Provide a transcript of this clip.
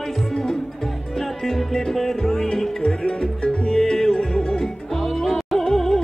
Mai sunt la tâmple părui cărunt, eu nu.